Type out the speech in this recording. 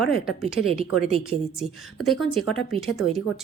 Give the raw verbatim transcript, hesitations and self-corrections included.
একটা পিঠে রেডি করে দেখিয়ে দিচ্ছি। তো দেখুন, যে কটা পিঠে তৈরি করছি।